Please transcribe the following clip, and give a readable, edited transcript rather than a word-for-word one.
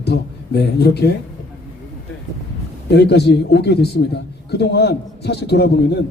네, 이렇게 여기까지 오게 됐습니다. 그동안 사실 돌아보면은.